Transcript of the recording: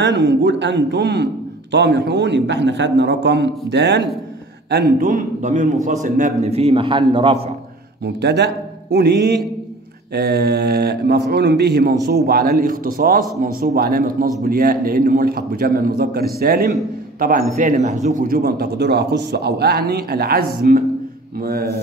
ونقول أنتم طامحون. يبقى إحنا خدنا رقم د، أنتم ضمير منفصل مبني في محل رفع مبتدأ، أولي مفعول به منصوب على الاختصاص، منصوب علامة نصب الياء لأنه ملحق بجمع المذكر السالم. طبعا الفعل محذوف وجوبا تقديره أخص أو أعني. العزم.